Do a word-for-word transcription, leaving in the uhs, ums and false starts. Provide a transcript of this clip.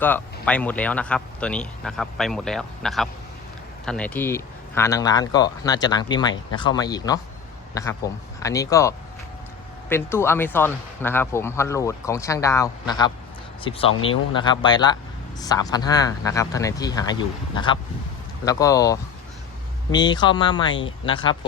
ก็ไปหมดแล้วนะครับ ตัวนี้นะครับไปหมดแล้วนะครับ ท่านไหนที่หานั่งร้านก็น่าจะหลังปีใหม่นะเข้ามาอีกเนาะ นะครับผมอันนี้ก็ เป็นตู้อเมซอนนะครับผมฮอนโหลดของช่างดาวนะครับ สิบสอง นิ้วนะครับใบละ สามพันห้าร้อยนะครับท่านไหนที่หาอยู่นะครับ แล้วก็ มีเข้ามาใหม่นะครับ